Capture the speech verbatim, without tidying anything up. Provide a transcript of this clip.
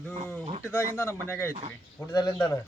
ಇದು ಹುಟ್ಟಿದಾಗಿಂದ ನಮ್ಮ ಮನ್ಯಾಗ ಐತ್ರಿ. ಹುಟ್ಟಿದಲ್ಲಿಂದನ.